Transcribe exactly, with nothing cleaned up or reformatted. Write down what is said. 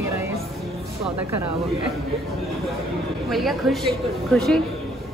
मेरा ये सौदा खराब हो गया। मिल गया खुश खुशी।